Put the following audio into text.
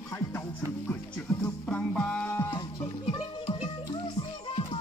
दाउसो गोसो थोफ्रांबाय।